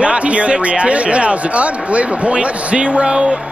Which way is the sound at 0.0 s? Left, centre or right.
Right.